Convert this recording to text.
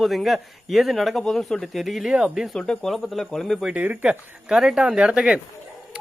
போதுங்க, ஏது நடக்க போகுதுன்னு சொல்லிட்டு தெரியலையே அப்படின்னு சொல்லிட்டு குழப்பத்துல குழம்பி போயிட்டு இருக்க கரெக்டா அந்த இடத்துக்கு.